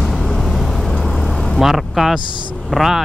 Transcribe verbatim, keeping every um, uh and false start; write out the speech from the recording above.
Markas Ra.